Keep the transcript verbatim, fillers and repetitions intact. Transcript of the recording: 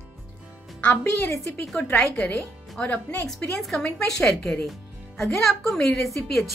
आप भी ये रेसिपी को ट्राई करें और अपने एक्सपीरियंस कमेंट में शेयर करें। अगर आपको मेरी रेसिपी अच्छी